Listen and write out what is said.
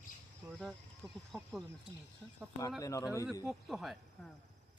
তো এটা তো খুব শক্ত জিনিস মনে হচ্ছে। শক্ত মানে পাকলে নরম হয়ে যাবে। যদি পোক্ত হয়। হ্যাঁ।